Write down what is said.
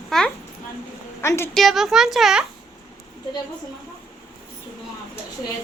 हा, आणि ते टेबल कोणचं आहे? त्याच्यावर बसू नका.